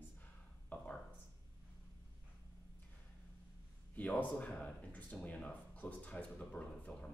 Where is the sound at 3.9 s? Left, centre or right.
Left.